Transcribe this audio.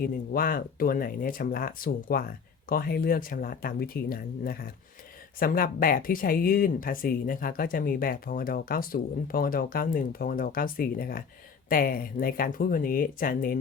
หนึ่งว่าตัวไหนเนี่ยชำระสูงกว่า ก็ให้เลือกชำระตามวิธีนั้นนะคะ สำหรับแบบที่ใช้ยื่นภาษีนะคะ ก็จะมีแบบภงด90ภงด91ภงด94นะคะ แต่ในการพูดวันนี้จะเน้น